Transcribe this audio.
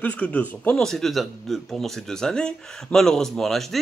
Plus que 2 ans. Pendant ces 2 années, malheureusement, l'HD.